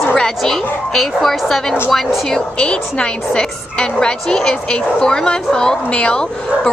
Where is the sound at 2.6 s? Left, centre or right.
Centre.